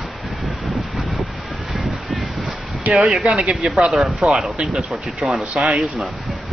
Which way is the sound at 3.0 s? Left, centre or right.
Centre.